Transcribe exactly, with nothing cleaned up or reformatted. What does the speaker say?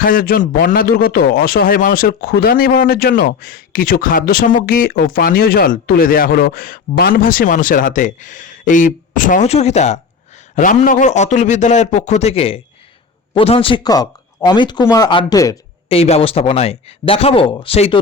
হাজার জন বন্যা দুর্গত অসহায় মানুষের ক্ষুধা নিবারণের জন্য কিছু খাদ্য সামগ্রী ও পানীয় জল তুলে দেওয়া হলো বানভাসী মানুষের হাতে। এই সহযোগিতা রামনগর অতুল বিদ্যালয়ের পক্ষ থেকে প্রধান শিক্ষক অমিত কুমার আঢ্যের এই ব্যবস্থাপনায় দেখাবো সেই।